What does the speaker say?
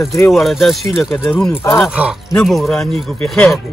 درې واړه داسې لکه درونو که نه، نه به ورانېږو، په خیر دی.